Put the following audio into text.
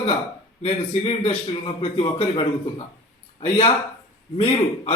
నేను సినీ ఇండస్ట్రీలో ఉన్న ప్రతి ఒక్కరికి అడుగుతున్నా, అయ్యా మీరు.